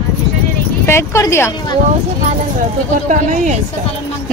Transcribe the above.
Pack कर दिया। दुपट्टा नहीं है इसका।